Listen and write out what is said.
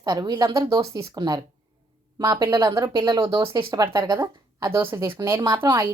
వీళ్ళందరూ దోశ తీసుకున్నారు. మా పిల్లలందరూ, పిల్లలు దోశలు ఇష్టపడతారు కదా, ఆ దోశలు తీసుకున్నారు. నేను మాత్రం ఆ.